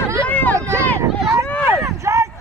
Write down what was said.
Jake!